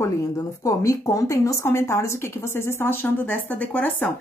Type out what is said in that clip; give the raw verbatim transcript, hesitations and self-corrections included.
Lindo, não ficou? Me contem nos comentários o que que vocês estão achando desta decoração.